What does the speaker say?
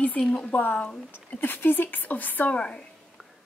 Amazing world, the physics of sorrow.